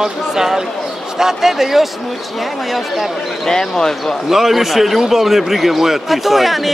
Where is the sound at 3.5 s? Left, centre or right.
Centre.